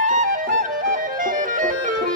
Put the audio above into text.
(no speech)